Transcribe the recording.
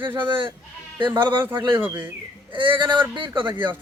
সাথে প্রেম ভালোবাসা থাকলেই হবে, এখানে আবার বীর কথা কি আসছে?